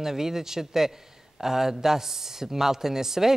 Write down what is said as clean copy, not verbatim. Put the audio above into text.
Vidjet ćete da maltene sve.